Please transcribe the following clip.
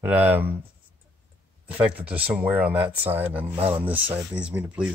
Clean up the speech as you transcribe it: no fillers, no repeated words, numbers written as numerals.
But the fact that there's some wear on that side and not on this side leads me to believe